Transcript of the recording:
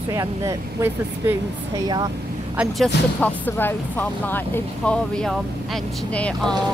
And the Wetherspoons here, and just across the road from like Emporium, Engineer Arms.